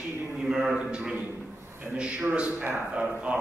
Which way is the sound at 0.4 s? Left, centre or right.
Centre.